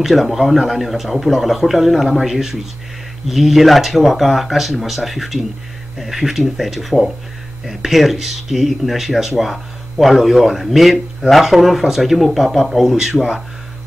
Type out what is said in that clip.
Kgutlela morao nalaneng, re tla hopola hore lekgotla lena la ma-Jesuits le ile la thewa ka selemo sa 1534 Paris ke Ignatius wa Loyola, mme la hlohonolofatswa ke mopapa Paulus wa.